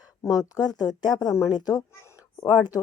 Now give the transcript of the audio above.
Mouth करतं त्याप्रमाणे तो वाढतो.